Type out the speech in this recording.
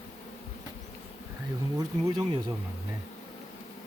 아이고, 물 종류 좀 많네.